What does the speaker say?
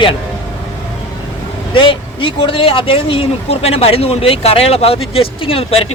ഈ കൂടുതൽ അദ്ദേഹം ഈ 30 റുപ്യേന്റെ മരുന്ന് കൊണ്ടുപോയി കറയുള്ള ഭാഗത്ത് ജസ്റ്റ് ഇങ്ങനെ പുരട്ടി.